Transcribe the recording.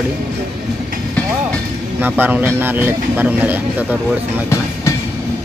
ᱱᱚᱣᱟ ᱯᱟᱨᱚᱢ ᱞᱮᱱᱟ ᱟᱞᱮ ᱞᱮ ᱯᱟᱨᱚᱢ ᱫᱟᱲᱮᱭᱟᱜᱼᱟ᱾ ᱱᱤᱛᱚᱜ ᱫᱚ ᱨᱩᱣᱟᱹᱲ ᱥᱚᱢᱚᱭ ᱠᱟᱱᱟ᱾